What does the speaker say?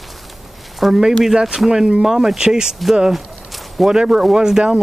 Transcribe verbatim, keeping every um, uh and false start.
Or maybe that's when Mama chased the whatever it was down.